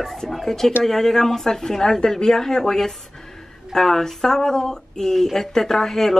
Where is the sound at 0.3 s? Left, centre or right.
Centre.